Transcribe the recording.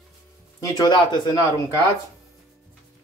Niciodată să n-aruncați.